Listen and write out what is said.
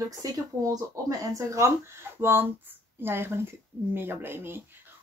Ook zeker promoten op mijn Instagram, want ja, hier ben ik mega blij mee.